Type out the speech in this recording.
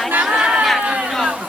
ยากพี่น้อง